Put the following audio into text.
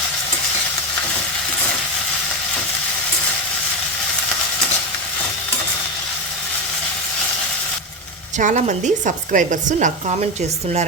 చాలామంది సబ్స్క్రైబర్స్ నాకు కామెంట్ చేస్తున్నారు.